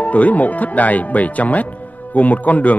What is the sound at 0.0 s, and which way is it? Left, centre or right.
Speech, left.